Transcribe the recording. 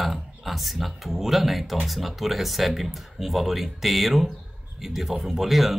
A assinatura, né? Então a assinatura recebe um valor inteiro e devolve um booleano.